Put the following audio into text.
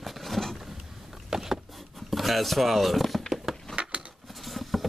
As follows.